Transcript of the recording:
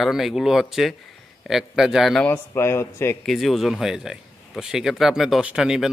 কারণ এগুলো হচ্ছে একটা জায়নামাজ প্রায় হচ্ছে 1 কেজি ওজন হয়ে যায়। তো সেক্ষেত্রে আপনি 10টা নেবেন।